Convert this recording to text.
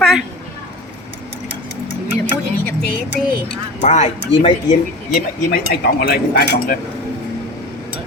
ไป อย่าพูดอย่างนี้กับเจ๊สิ ไปยิ้มให้ยิ้มยิ้มยิ้มให้ไอ้ตองก่อนเลยยิ้มไอ้ตองเลย